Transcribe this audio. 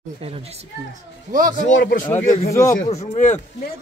Gëzuar për shumë vjet. Gëzuar për shumë vjet.